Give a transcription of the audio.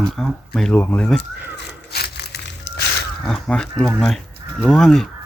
เอ้าไม่ล่วงเลยเว้ย เอามาล่วงหน่อยล่วงดิ